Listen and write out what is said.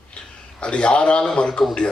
அது யாராலும் மறுக்க முடியாது.